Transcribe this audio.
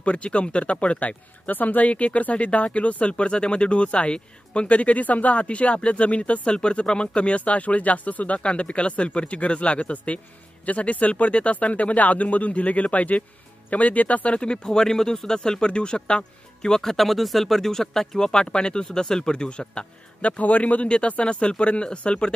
सल्फरची कमतरता पडत आहे. तर समजा 1 एकरसाठी 10 किलो सल्फरचा त्यामध्ये डोस आहे, पण कधी कधी समजा अतिशय आपल्या जमिनीतच सल्फरचं प्रमाण कमी असतं, अशा वेळेस जास्त सुद्धा कांदा पिकाला सल्फरची गरज लागत असते. ज्यासाठी सल्फर देत असताना त्यामध्ये अधूनमधून दिलं गेलं पाहिजे. त्यामध्ये देत असताना तुम्ही फवारणीमधून सुद्धा सल्फर देऊ शकता किंवा खतामधून सल्फर देऊ शकता किंवा पाटपाण्यातून सुद्धा सल्फर देऊ शकता. तर फवारणीमधून देत असताना सल्फर.